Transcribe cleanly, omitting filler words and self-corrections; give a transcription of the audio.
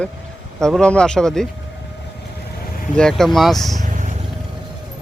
তারপরে আমরা আশাবাদী যে একটা মাছ।